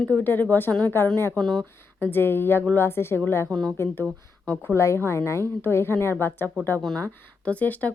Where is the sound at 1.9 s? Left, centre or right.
Left.